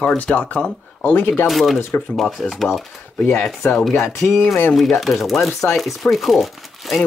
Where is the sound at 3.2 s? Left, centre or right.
Left.